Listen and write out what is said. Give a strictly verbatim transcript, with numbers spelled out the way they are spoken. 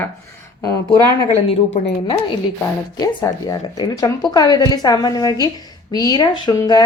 ಆ, ಪುರಾಣಗಳ ನಿರೂಪಣೆಯನ್ನು ಇಲ್ಲಿ ಕಾಣೋದಕ್ಕೆ ಸಾಧ್ಯ ಆಗುತ್ತೆ. ಇನ್ನು ಚಂಪು ಕಾವ್ಯದಲ್ಲಿ ಸಾಮಾನ್ಯವಾಗಿ ವೀರ, ಶೃಂಗಾರ.